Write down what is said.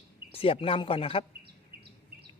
เสียบนำก่อนนะครับ